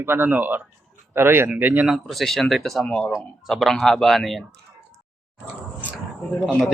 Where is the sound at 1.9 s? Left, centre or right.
Centre.